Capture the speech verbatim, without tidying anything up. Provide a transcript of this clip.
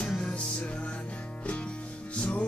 In the sun. So.